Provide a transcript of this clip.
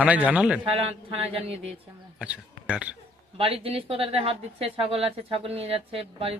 থানায় জানালেন? থানায় জানিয়ে দিয়েছি আমরা। আচ্ছা, আর বাড়ির জিনিসপত্রতে হাত দিচ্ছে, ছাগল আছে, ছাগল নিয়ে যাচ্ছে, বাড়ির।